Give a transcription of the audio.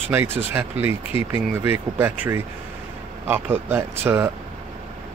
Alternator's happily keeping the vehicle battery up at that.